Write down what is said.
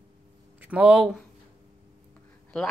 Small.